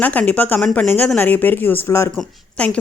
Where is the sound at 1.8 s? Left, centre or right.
Left.